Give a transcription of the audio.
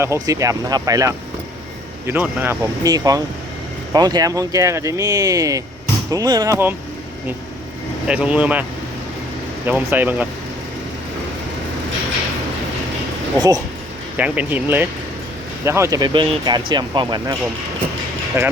160 แอมป์นะครับ ไปแล้ว อยู่โน่นนะครับผมมีของแถมของแกก็จะมีถุงมือนะครับผมนี่ใส่ถุงมือมา เดี๋ยวผมใส่บังก่อน โอ้โหแข็งเป็นหินเลย เดี๋ยวเราจะไปเบิ้งการเชื่อมพร้อมกันนะครับผม แต่ก็